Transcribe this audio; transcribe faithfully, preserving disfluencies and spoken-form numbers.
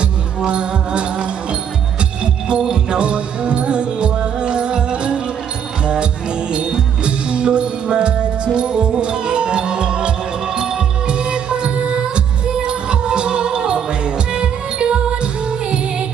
ว่าง ห้องนอนอ้างว้างหากมี นุ่นมาช่วยเติม มีฟ้าเคียงคู่ ทำไมอะ แม้โดนที่